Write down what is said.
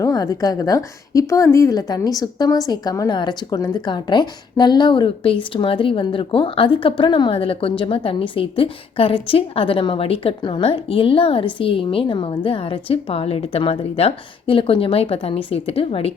அதுக்காக தான் இப்போ வந்து இதில் தண்ணி சுத்தமாக சேர்க்காம நான் அரைச்சி கொண்டு வந்து காட்டுறேன். நல்லா ஒரு பேஸ்ட் மாதிரி வந்திருக்கும். அதுக்கப்புறம் நம்ம அதில் கொஞ்சமாக தண்ணி சேர்த்து கரைச்சி அதை நம்ம வடிகட்டினோன்னா எல்லா அரிசியையுமே நம்ம வந்து அரைச்சி பால் எடுத்த மாதிரி தான். இதில் கொஞ்சமாக இப்போ தண்ணி சேர்த்துட்டு.